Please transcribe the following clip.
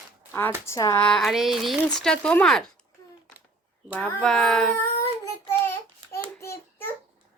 আচ্ছা, আর এই রিংসটা তোমার? বাবা।